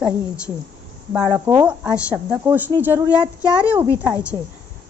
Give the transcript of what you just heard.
કહીએ છીએ. બાળકો, આ શબ્દકોશની જરૂરિયાત ક્યારે ઊભી થાય છે?